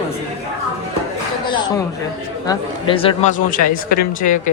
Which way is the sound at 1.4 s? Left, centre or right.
Centre.